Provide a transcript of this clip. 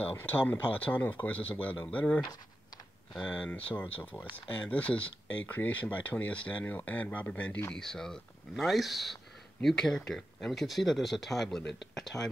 So, Tom Napolitano, of course, is a well-known letterer, and so on and so forth. And this is a creation by Tony S. Daniel and Robert Venditti. So, nice new character. And we can see that there's a time limit, a time